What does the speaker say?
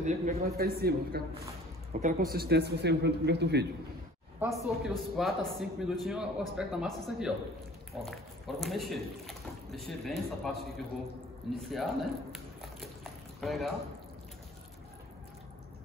Ver como é que vai ficar em cima, vai ficar com aquela consistência que você viu no começo do vídeo. Passou aqui os 4 a 5 minutinhos, o aspecto da massa é esse aqui, ó. Ó, agora eu vou mexer. Mexer bem essa parte aqui que eu vou iniciar, né? Pegar.